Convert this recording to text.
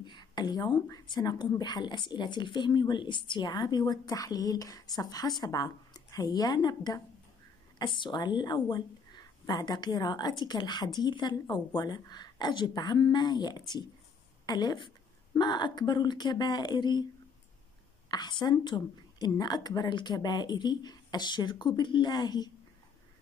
اليوم سنقوم بحل أسئلة الفهم والاستيعاب والتحليل صفحة 7. هيا نبدأ. السؤال الأول: بعد قراءتك الحديث الأول أجب عما يأتي. ألف: ما أكبر الكبائر؟ أحسنتم، إن أكبر الكبائر الشرك بالله.